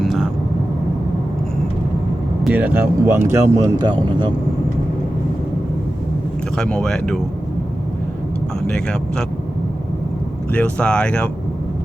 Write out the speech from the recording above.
นะครับ นี่นะครับ วังเจ้าเมืองเก่านะครับ จะค่อยมาแวะดู นี่ครับถ้า เลี้ยวซ้ายครับ